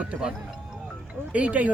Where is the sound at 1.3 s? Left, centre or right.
Right.